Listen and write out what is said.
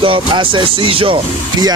Up asset seizure.